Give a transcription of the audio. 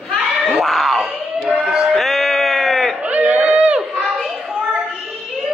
Wow. Hey! Happy Core Eve!